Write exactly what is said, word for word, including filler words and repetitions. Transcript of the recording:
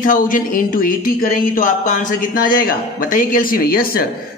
Thousand into eighty करेंगे तो आपका आंसर कितना आ जाएगा बताइए कैलसी में? Yes sir.